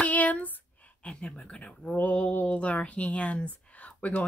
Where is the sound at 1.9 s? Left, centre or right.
Left.